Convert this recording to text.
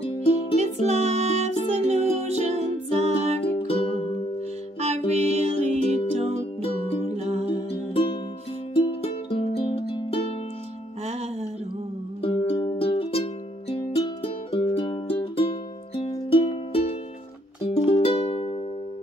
It's life's illusions I recall. I really don't know life at all.